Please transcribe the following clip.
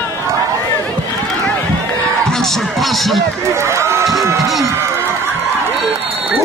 Pressure, pressure. Complete.